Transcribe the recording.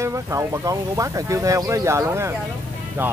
Bắt đầu bà con cô bác là kêu theo tới giờ luôn ha.